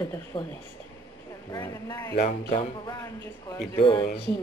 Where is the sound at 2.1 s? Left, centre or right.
Left.